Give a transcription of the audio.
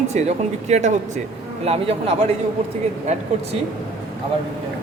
যখন বিক্রিয়াটা হচ্ছে, তাহলে আমি যখন আবার এই যে উপর থেকে অ্যাড করছি, আবার বিক্রিয়া।